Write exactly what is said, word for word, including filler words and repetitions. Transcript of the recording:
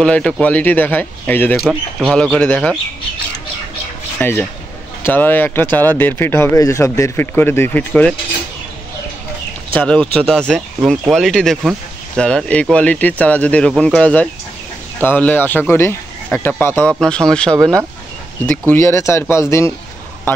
একটু কোয়ালিটি দেখায়, এই যে দেখুন, একটু ভালো করে দেখা। এই যে চারা, একটা চারা দেড় ফিট হবে, এই যে সব দেড় ফিট করে দুই ফিট করে চারার উচ্চতা আছে এবং কোয়ালিটি দেখুন চারার। এই কোয়ালিটির চারা যদি রোপণ করা যায় তাহলে আশা করি একটা পাতাও আপনার সমস্যা হবে না। যদি কুরিয়ারে চার পাঁচ দিন।